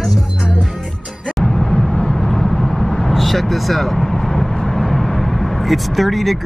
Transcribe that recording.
Check this out. It's 30 degrees.